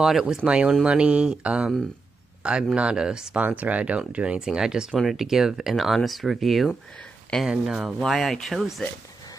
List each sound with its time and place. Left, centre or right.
0.0 s speech: centre
0.5 s speech: right
3.3 s speech: right
4.4 s speech: centre
7.4 s speech: centre
8.0 s speech: centre